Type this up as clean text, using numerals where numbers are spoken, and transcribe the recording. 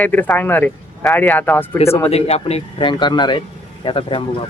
काहीतरी सांगणार आहे. गाडी आता हॉस्पिटल त्याच्यामध्ये आपण एक प्रँक करणार आहे. ते आता प्रँक बघू आपण.